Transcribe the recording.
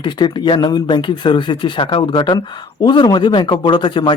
State या नवीन banking सर्व्हिसेसची शाखा उद्घाटन ओझरमध्ये बँक ऑफ बडोदाचे माजी.